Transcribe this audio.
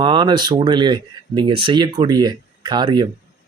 சூழ்நிலையை நீங்கள் செய்யக்கூடிய காரியம்.